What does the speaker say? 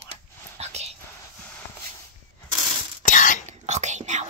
Okay. Done. Okay, now.